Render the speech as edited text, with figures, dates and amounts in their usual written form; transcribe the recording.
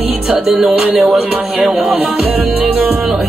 He tucked in the wind, it was my hand warmer. Let a nigga run up.